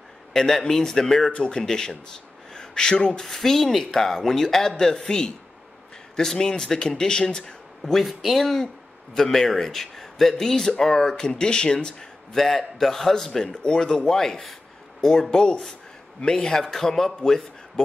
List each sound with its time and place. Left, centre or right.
0.3 s speech: centre
3.3 s speech: centre
7.9 s a man's voice: centre